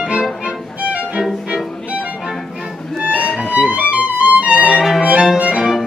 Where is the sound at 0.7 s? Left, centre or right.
Right.